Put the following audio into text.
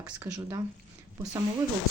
Скажу, да? По самовигул.